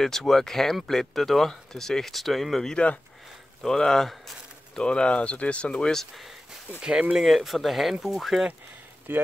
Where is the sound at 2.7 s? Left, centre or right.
Left.